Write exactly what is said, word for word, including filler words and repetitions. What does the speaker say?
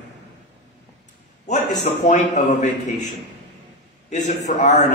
What is the point of a vacation? Is it for R and